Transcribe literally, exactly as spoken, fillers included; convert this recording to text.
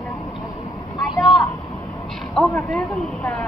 Ayo. Oh, katanya tuh minta.